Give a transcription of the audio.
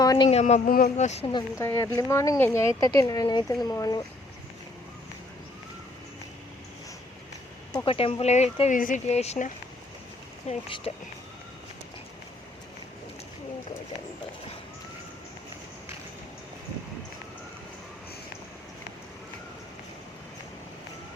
Morning మబ్బు మబ్బు వస్తుంది అంత. ఎర్లీ మార్నింగ్ 8:30 9 అవుతుంది మార్నింగ్. ఒక టెంపుల్ అయితే విజిట్ చేసిన, నెక్స్ట్ ఇంకో టెంపుల్.